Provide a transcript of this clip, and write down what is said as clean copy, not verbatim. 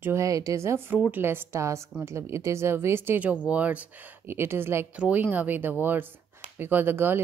जो है it is a fruitless task, मतलब it is a wastage of words, it is like throwing away the words because the girl.